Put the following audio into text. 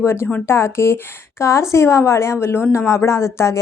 برج ہن ڈھاہ کے کار سیوا والیاں ولوں نواں بنا دتا گیا۔